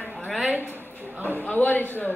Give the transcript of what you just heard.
Alright? And what is now?